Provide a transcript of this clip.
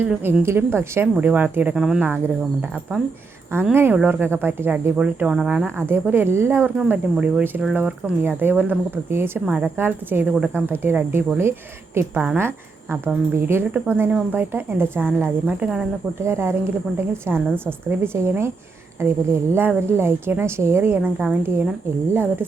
എങ്കിലും പക്ഷേ മുടി വളർത്തിയെടുക്കണമെന്ന് ആഗ്രഹമുണ്ട്. അപ്പം അങ്ങനെയുള്ളവർക്കൊക്കെ പറ്റിയൊരു അടിപൊളി ടോണറാണ്. അതേപോലെ എല്ലാവർക്കും പറ്റും, മുടി കൊഴിച്ചിലുള്ളവർക്കും അതേപോലെ നമുക്ക് പ്രത്യേകിച്ച് മഴക്കാലത്ത് ചെയ്ത് കൊടുക്കാൻ പറ്റിയൊരു അടിപൊളി ടിപ്പാണ്. അപ്പം വീഡിയോയിലോട്ട് പോകുന്നതിന് മുമ്പായിട്ട് എൻ്റെ ചാനൽ ആദ്യമായിട്ട് കാണുന്ന കൂട്ടുകാരാരെങ്കിലും ഉണ്ടെങ്കിൽ ചാനലൊന്ന് സബ്സ്ക്രൈബ് ചെയ്യണേ. അതേപോലെ എല്ലാവരും ലൈക്ക് ചെയ്യണം, ഷെയർ ചെയ്യണം, കമൻറ്റ് ചെയ്യണം. എല്ലാവരും.